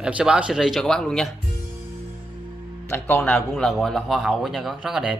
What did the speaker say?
Em sẽ báo series cho các bác luôn nha. Đây, con nào cũng là gọi là hoa hậu nha các bác, rất là đẹp.